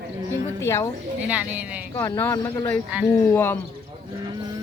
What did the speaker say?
กินก๋วยเตี๋ยว นี่นะนี่นี่ ก่อนนอนมันก็เลยบวม